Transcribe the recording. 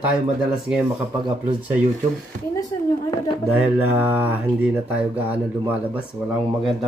Tayo madalas ngayon makapag-upload sa YouTube. Inasan yung ano dapat? Dahil hindi na tayo gaano lumalabas. Walang maganda.